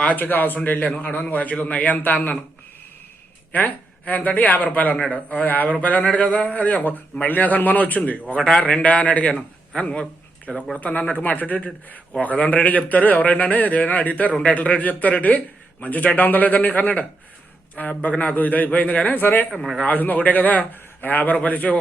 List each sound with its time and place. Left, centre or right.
0.0 s a man's voice: left
1.8 s a man's voice: left
3.5 s a man's voice: left
6.0 s a man's voice: left
8.5 s a man's voice: centre
8.8 s a man's voice: left